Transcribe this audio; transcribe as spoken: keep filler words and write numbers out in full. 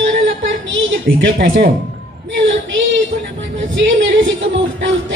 Ahora la parnilla. ¿Y qué pasó? Me dormí con la mano así, mire así como está usted.